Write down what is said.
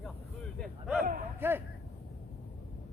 둘, 셋. 오케이.